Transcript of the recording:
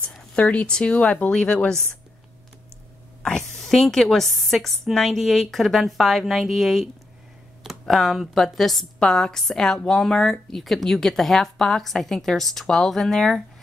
32, I believe it was, I think it was $6.98, could have been $5.98. But this box at Walmart, you get the half box. I think there's 12 in there.